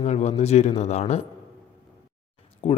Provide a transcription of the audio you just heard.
വന്നു ചേരുന്നതാണ്.